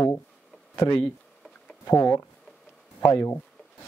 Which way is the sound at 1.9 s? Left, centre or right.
Left.